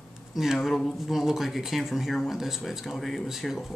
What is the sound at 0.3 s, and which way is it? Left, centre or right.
Speech, centre.